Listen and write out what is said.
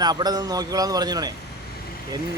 അവിടെ നിന്ന് നോക്കിക്കോളാന്ന് പറഞ്ഞേ.